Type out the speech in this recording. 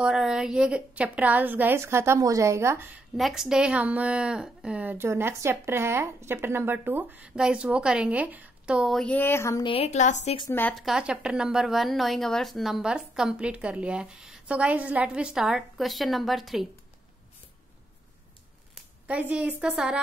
और ये चैप्टर आज गाइस खत्म हो जाएगा। नेक्स्ट डे हम जो नेक्स्ट चैप्टर है chapter number 2 guys वो करेंगे। तो ये हमने क्लास 6 मैथ का chapter number 1 knowing our numbers complete कर लिया है। So guys let we start question number 3। Guys ये इसका सारा।